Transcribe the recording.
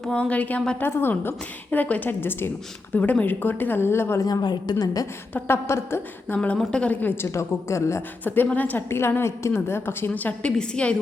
ഉപ്പുമാവും കഴിക്കാൻ പറ്റാത്തത് കൊണ്ടും ഇതൊക്കെ വെച്ച് അഡ്ജസ്റ്റ് ചെയ്യുന്നു. അപ്പോൾ ഇവിടെ മെഴുക്കുവരട്ടി നല്ലപോലെ ഞാൻ വഴറ്റുന്നുണ്ട്. തൊട്ടപ്പുറത്ത് നമ്മൾ മുട്ടക്കറിക്ക് വെച്ചിട്ടോ കുക്കറിൽ. സത്യം പറഞ്ഞാൽ ചട്ടിയിലാണ് വെക്കുന്നത്, പക്ഷേ ഇന്ന് ചട്ടി ബിസി.